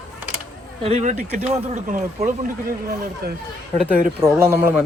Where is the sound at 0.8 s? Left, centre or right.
Centre.